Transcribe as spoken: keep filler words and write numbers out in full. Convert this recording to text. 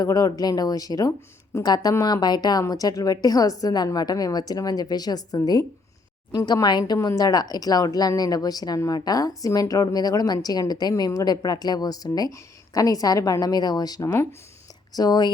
కూడా వడ్లు ఎండబోసిర్రు. ఇంకా అత్తమ్మ బయట ముచ్చట్లు పెట్టి వస్తుంది అనమాట, మేము వచ్చినామని చెప్పేసి వస్తుంది. ఇంకా మా ఇంటి ముందడ ఇట్లా వడ్లన్నీ ఎండబోసిర్రు అనమాట. సిమెంట్ రోడ్ మీద కూడా మంచిగా ఎండుతాయి, మేము కూడా ఎప్పుడు అట్లే పోస్తుండే, కానీ ఈసారి బండ మీద పోసినాము. సో.